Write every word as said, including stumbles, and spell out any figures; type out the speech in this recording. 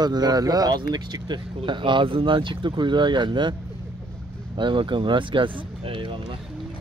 Herhalde. Yok, yok, ağzındaki çıktı. Ağzından çıktı, kuyruğa geldi. Hadi bakalım, rast gelsin. Eyvallah.